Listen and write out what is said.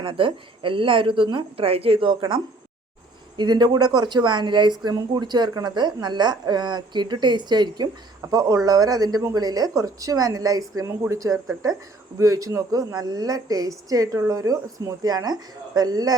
എല്ലാവരും ഇതൊന്ന് ട്രൈ ചെയ്ത് നോക്കണം. ഇതിന്റെ കൂടെ കുറച്ച് വാനില ഐസ്ക്രീമും കൂടി ചേർക്കണത് നല്ല കിഡ് ടേസ്റ്റ് ആയിരിക്കും. അപ്പോൾ ഉള്ളവർ അതിന്റെ മുകളിൽ കുറച്ച് വാനില ഐസ്ക്രീമും കൂടി ചേർത്തിട്ട് ഉപയോഗിച്ച് നോക്കൂ. നല്ല ടേസ്റ്റി ആയിട്ടുള്ളൊരു സ്മൂത്തിയാണ്. അപ്പോൾ എല്ലാവരും.